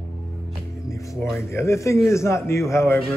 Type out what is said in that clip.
New flooring. The other thing that is not new, however,